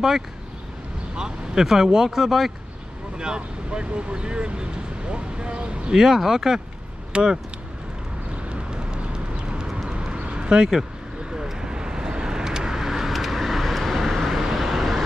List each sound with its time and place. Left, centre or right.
1.1 s speech: centre
3.2 s speech: right
5.9 s speech: centre
7.1 s vehicle: right
8.5 s vehicle: right
9.8 s a sound: right
11.3 s vehicle: centre